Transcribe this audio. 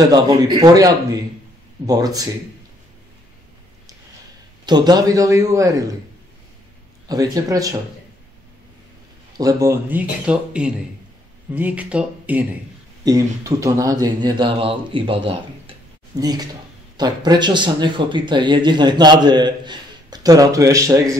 Teda boli poriadni borci, to Dávidovi uverili. A viete prečo? Lebo nikto iný im túto nádej nedával, iba Dávid. Nikto. Tak prečo sa nechopí tej jedinej nádeje, ktorá tu ešte existuje?